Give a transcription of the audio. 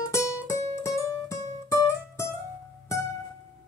(no speech)